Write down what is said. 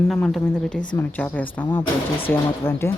చిన్న మంట మీద పెట్టేసి మనం చేప వేస్తాము. అప్పుడు వచ్చేసి ఏమవుతుందంటే.